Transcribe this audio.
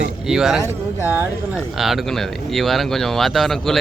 ఈ వారం ఆడుకున్నది. ఆడుకున్నది. ఈ వారం కొంచెం వాతావరణం కూల్.